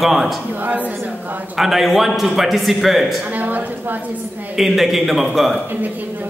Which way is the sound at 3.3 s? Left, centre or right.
Right.